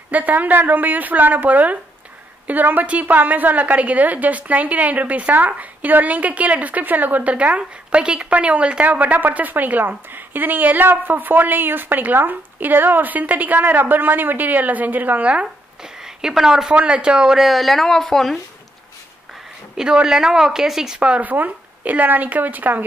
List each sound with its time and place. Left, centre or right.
0.1 s a woman's voice: right
15.8 s a woman's voice: centre
17.5 s a woman's voice: centre
19.8 s a woman's voice: centre; by 22.8 s right